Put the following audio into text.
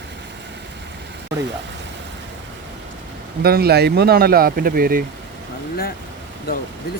ചെയ്യാം. എന്താണ് ലൈം എന്നാണല്ലോ ആപ്പിന്റെ പേര്. നല്ല ഇതാവും ഇതിൽ.